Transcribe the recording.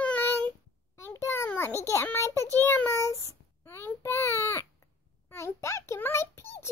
On. I'm done. Let me get in my pajamas. I'm back. I'm back in my PJs.